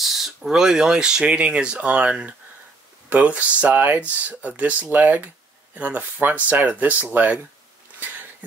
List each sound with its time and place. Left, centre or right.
0.0 s a sound: centre
0.5 s speech: centre
8.0 s bee: right